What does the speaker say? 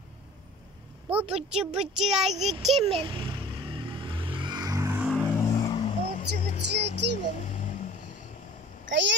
Bu bıcı bıcı ayı kimin? Bu bıcı bıcı kimin? Kayı.